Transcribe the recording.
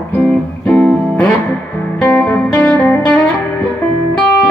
(no speech)